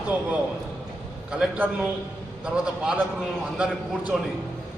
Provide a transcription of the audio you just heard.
కలెక్టర్ను తర్వాత పాలకులను అందరినీ కూర్చొని.